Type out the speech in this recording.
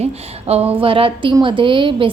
वरातीमध्ये.